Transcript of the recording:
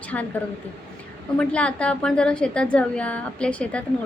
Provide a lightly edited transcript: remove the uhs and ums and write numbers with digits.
छान करत होती. मग म्हटलं आता आपण जरा शेतात जाऊया. आपल्या शेतात.